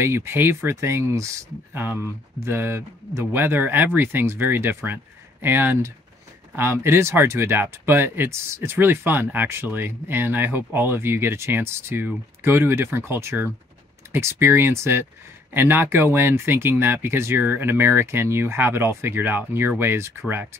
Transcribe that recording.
You pay for things, the weather, everything's very different. And it is hard to adapt, but it's really fun, actually. And I hope all of you get a chance to go to a different culture, experience it, and not go in thinking that because you're an American, you have it all figured out and your way is correct.